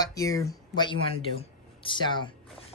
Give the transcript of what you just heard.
What you want to do. So.